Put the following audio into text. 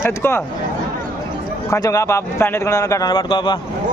ఎత్తుకో కొంచెం పాప ప్యాంట్ ఎత్తుకున్నాను, గట్ట పట్టుకోపా.